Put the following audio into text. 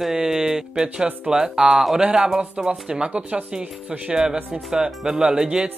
Asi 5-6 let a odehrávalo se to vlastně v Makotřasích, což je vesnice vedle Lidic.